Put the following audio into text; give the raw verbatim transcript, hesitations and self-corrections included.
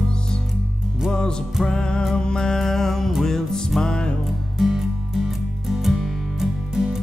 Was a proud man with a smile.